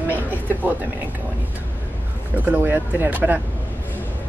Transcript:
Este pote, miren qué bonito. Creo que lo voy a tener para